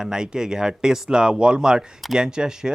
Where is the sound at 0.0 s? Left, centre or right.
Centre.